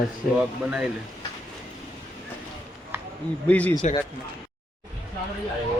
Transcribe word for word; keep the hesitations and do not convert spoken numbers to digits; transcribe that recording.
Blog બનાવી લે. ઈ બીજી છે કાંઈક.